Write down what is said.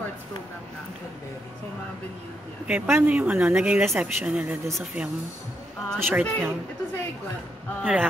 Shorts program na. So, mga Benilde. Okay, paano yung ano, naging reception nila doon sa film? Sa short film? It was very good.